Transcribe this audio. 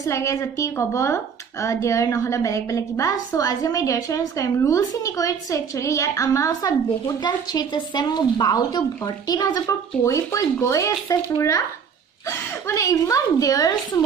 লাগে যদি ক'ব, ডেয়াৰ নহ'লে বেলেগ বেলেগ কিবা। চ' আজি আমি ডেয়াৰ চেলেঞ্জ কৰিম। ৰুলছখিনি কৈ দিছোঁ। একচুৱেলি ইয়াত আমাৰ ওচৰত বহুতগাল চিটছ আছে। মোৰ বাউলটো ভৰ্তি নহয় যে, পূৰা পৰি পৰি গৈ আছে পূৰা, মানে ইমান ডেয়াৰ্ছ।